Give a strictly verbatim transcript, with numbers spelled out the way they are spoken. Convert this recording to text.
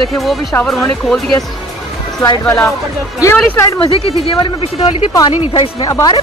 देखिए वो भी शावर उन्होंने खोल दिया स्लाइड वाला। ये वाली स्लाइड मजे की थी, ये वाली मैं पिछले वाली थी, पानी नहीं था इसमें। अब आ रहे।